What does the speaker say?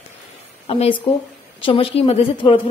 अब मैं इसको चम्मच की मदद से थोड़ा थोड़ा।